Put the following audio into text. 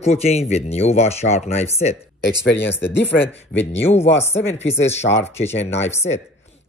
Cooking with Nuovva Sharp Knife Set. Experience the difference with Nuovva 7 pieces sharp kitchen knife set.